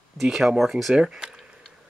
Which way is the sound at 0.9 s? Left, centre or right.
Centre.